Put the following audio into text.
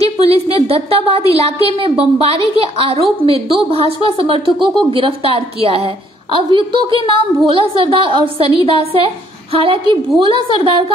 Police ने दत्ताबाद इलाके में बमबारी के आरोप में दो भाजपा समर्थकों को गिरफ्तार किया है। अभियुक्तों के नाम भोला सरदार और सनी दास है। हालांकि भोला सरदार का